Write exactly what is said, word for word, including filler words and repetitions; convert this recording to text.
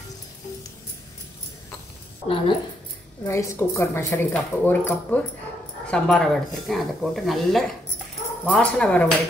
நான் rice cooker measuring cup ஒரு cup சம்பா ரவை எடுத்திருக்கேன். அதை போட்டு நல்ல வாசனை வர வரைக்கும்.